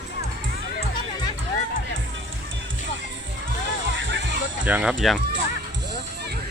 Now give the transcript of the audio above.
ยังครับยัง